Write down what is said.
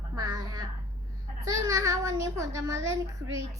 มาเลยฮะ ซึ่งนะคะวันนี้ผมจะมาเล่น Creative.